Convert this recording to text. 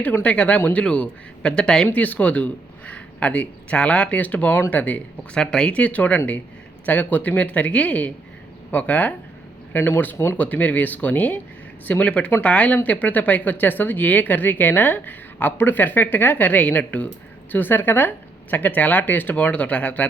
ఉంటాయి కదా ముంజులు, పెద్ద టైం తీసుకోదు, అది చాలా టేస్ట్ బాగుంటుంది. ఒకసారి ట్రై చేసి చూడండి. చక్కగా కొత్తిమీర తరిగి ఒక 2-3 స్పూన్ కొత్తిమీర వేసుకొని సిమ్లో పెట్టుకుంటే ఆయిల్ అంతా ఎప్పుడైతే పైకి వచ్చేస్తుందో ఏ కర్రీకైనా అప్పుడు పర్ఫెక్ట్గా కర్రీ అయినట్టు. చూసారు కదా, చక్కగా చాలా టేస్ట్ బాగుంటుంది.